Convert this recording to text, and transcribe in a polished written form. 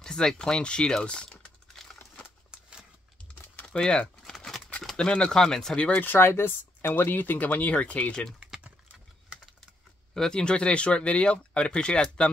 Tastes like plain Cheetos. But yeah, let me know in the comments. Have you ever tried this? And what do you think of when you hear Cajun? Well, if you enjoyed today's short video, I would appreciate that thumbs